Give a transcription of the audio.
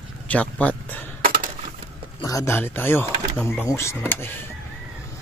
Jackpot. Nakadali tayo ng bangus na malaki.